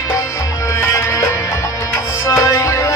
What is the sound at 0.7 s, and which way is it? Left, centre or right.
Music, left.